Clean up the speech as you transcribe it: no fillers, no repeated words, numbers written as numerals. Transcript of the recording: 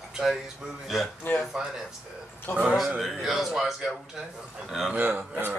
Chinese movies. Yeah. Yeah. They financed that. Oh, yeah, there you go. Yeah, that's why it's got Wu Tang on it. Yeah. Yeah. That's